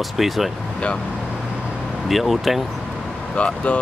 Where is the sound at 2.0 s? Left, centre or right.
Centre.